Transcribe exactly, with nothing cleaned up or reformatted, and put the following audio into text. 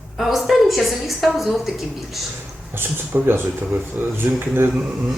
А останнім часом їх стало знов-таки більше. А що це пов'язуєте ви? Жінки не,